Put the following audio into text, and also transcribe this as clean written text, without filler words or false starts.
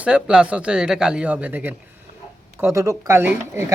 Plus হচ্ছে এটা কালি হবে। দেখেন কতটুকু কালি। এই।